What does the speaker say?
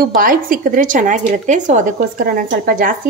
ಬಾಯಿಗೆ ಸಿಕ್ಕಿದ್ರೆ ಚೆನ್ನಾಗಿರುತ್ತೆ. ಸೊ ಅದಕ್ಕೋಸ್ಕರ ನಾನು ಸ್ವಲ್ಪ ಜಾಸ್ತಿ.